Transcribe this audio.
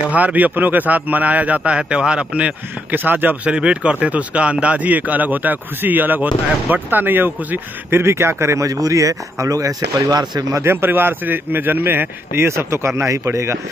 त्यौहार भी अपनों के साथ मनाया जाता है। त्यौहार अपने के साथ जब सेलिब्रेट करते हैं तो उसका अंदाज ही एक अलग होता है, खुशी ही अलग होता है, बटता नहीं है वो खुशी। फिर भी क्या करें, मजबूरी है। हम लोग ऐसे परिवार से, मध्यम परिवार से में जन्मे हैं, तो ये सब तो करना ही पड़ेगा।